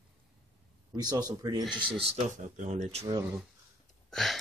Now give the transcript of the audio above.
We saw some pretty interesting stuff out there on that trail.